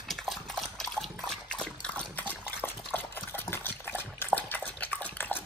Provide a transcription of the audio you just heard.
(no speech)